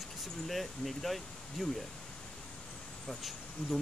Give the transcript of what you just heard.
Ki so bile nekdaj divje. Pač v.